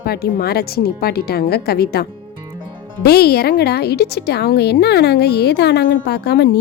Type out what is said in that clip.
மறைச்சி நிப்பாட்டிட்டாங்க கவிதா. டேய் இறங்குடா, இடிச்சிட்டு அவங்க என்ன ஆனாங்க ஏது ஆனாங்கன்னு பார்க்காம நீ.